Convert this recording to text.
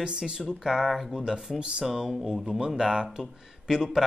Exercício do cargo, da função ou do mandato pelo prazo.